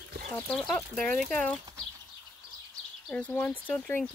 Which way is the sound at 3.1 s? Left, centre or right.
Left.